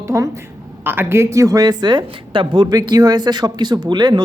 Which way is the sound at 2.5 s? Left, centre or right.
Right.